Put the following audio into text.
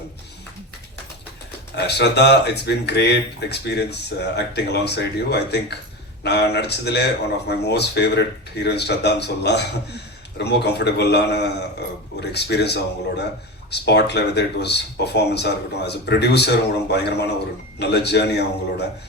Shraddha, it's been great experience acting alongside you. I think நான் நடிச்சதுலே one of my most favourite heroine ஸ்ரத்தான்னு சொல்லலாம். ரொம்ப கம்ஃபர்டபுளான ஒரு experience அவங்களோட ஸ்பாட்ல, whether it was பர்ஃபார்மன்ஸாக இருக்கட்டும், as a producer உங்களோட பயங்கரமான ஒரு நல்ல ஜேர்னி அவங்களோட.